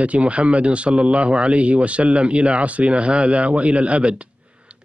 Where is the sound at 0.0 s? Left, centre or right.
Right.